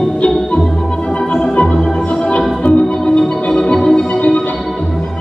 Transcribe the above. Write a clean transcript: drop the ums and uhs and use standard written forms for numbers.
(no speech)